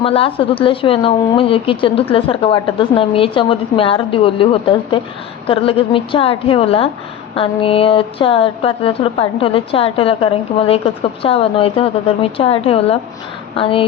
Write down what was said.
मला असं धुतल्याशिवाय ना म्हणजे किचन धुतल्यासारखं वाटतच नाही. मी याच्यामध्येच मी अर्धी ओली होत असते. तर लगेच मी चहा ठेवला आणि चहा पातेल्यात थोडं पाणी ठेवलं, चहा ठेवला, कारण की मला एकच कप चहा बनवायचा होता. तर मी चहा ठेवला आणि.